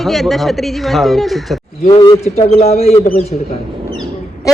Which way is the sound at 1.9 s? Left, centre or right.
Centre.